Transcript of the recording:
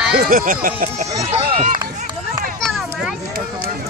No me portaba mal.